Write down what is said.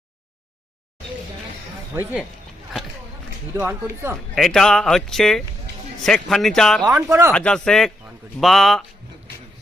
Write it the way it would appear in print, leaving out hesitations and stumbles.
হয়েছে? Video on করিস। এটা হচ্ছে শেখ ফার্নিচার। অন করো। আজাদ শেখ বা।